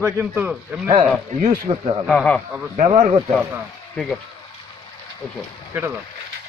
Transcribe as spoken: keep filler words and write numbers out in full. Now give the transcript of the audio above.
কিন্তু এমনি। হ্যাঁ, ইউজ করতে হবে, হ্যাঁ হ্যাঁ ব্যবহার করতে হবে। হ্যাঁ, ঠিক আছে, কেটে দাও।